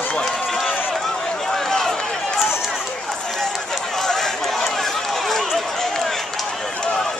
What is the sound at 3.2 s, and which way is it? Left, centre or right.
Run, centre.